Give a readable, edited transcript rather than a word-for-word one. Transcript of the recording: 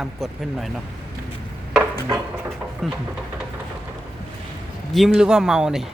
ามกฎเพื่อนหน่อยเนาะ ยิ้มหรือว่าเมานี่?